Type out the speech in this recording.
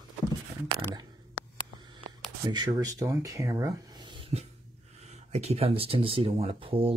I'm trying to make sure we're still on camera. I keep having this tendency to want to pull